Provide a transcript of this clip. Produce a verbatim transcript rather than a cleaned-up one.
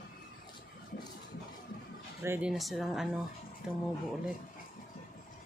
Ready na silang ano, tumubo ulit.